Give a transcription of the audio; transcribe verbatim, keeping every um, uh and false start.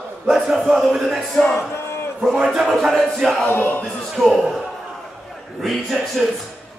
Let's go further with the next song from our Democadencia album. This is called Rejections.